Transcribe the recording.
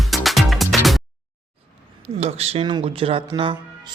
દક્ષિણ ગુજરાતના.